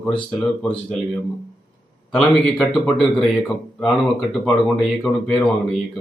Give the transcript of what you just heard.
புரட்சி தலைவர், புரட்சி தலைவி அம்மா. தலைமைக்கு கட்டுப்பட்டு இருக்கிற இயக்கம், இராணுவ கட்டுப்பாடு கொண்ட இயக்கம்னு பேர் வாங்கின இயக்கம்.